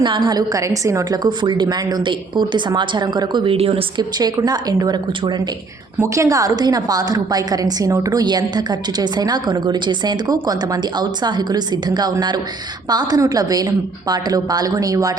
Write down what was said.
నాణాలు, currency నోట్లకు full demand ఉంది. పూర్తి సమాచారం కొరకు వీడియోను స్కిప్ చేయకుండా ఎండ్ వరకు చూడండి. ముఖ్యంగా అరుదైన పాత రూపాయి కరెన్సీ నోటును ఎంత ఖర్చు చేసైనా కొనుగోలు చేసేందుకు కొంతమంది ఔత్సాహికులు సిద్ధంగా ఉన్నారు. పాత నోట్ల వేలం పాటలో పాల్గొని వాటి